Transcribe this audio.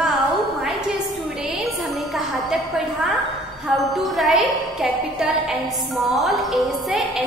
Now my dear students, हमने कहाँ तक पढ़ा? How to write capital and small, A से।